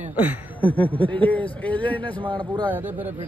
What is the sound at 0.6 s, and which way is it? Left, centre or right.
A man's voice, centre.